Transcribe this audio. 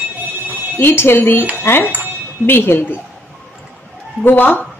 Eat healthy and be healthy. Goa.